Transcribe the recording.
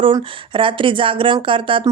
रात्री जागरण करतात.